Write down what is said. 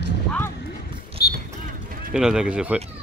Pelota que se fue.